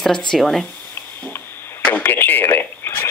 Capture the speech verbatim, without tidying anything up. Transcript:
Amministrazione. È un piacere.